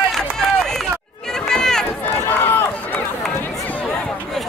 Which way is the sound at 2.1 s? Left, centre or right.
Left.